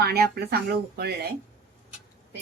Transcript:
पाणी आपलं चांगलं उकळलंय.